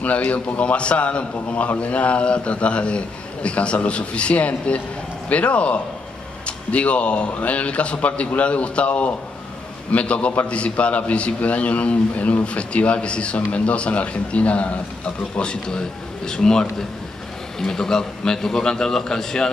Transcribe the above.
Una vida un poco más sana, un poco más ordenada, tratás de descansar lo suficiente, pero digo, en el caso particular de Gustavo, me tocó participar a principio de año en un festival que se hizo en Mendoza, en la Argentina, a propósito de su muerte, y me tocó cantar dos canciones.